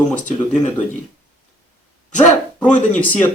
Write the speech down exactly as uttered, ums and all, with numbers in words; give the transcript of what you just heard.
Людини до дій. Вже пройдені всі.